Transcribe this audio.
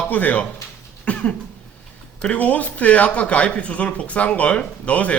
바꾸세요. 그리고 호스트에 아까 그 IP 주소를 복사한 걸 넣으세요.